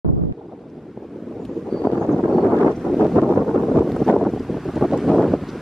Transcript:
(no speech)